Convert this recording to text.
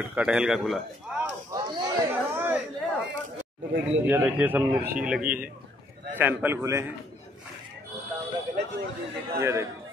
कटहल का खुला। ये देखिए सब मिर्ची लगी है, सैंपल खुले हैं। ये देखिए।